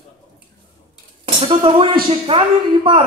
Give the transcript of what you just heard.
Przygotowuje się Kamil i Bartek.